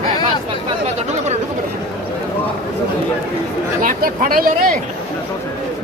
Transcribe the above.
লাখটা ফাটাইলে রে।